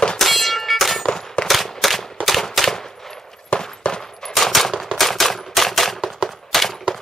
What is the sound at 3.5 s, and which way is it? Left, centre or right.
Machine gun, left.